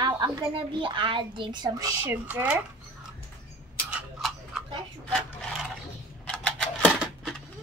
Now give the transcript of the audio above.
Now I'm gonna be adding some sugar. Sugar.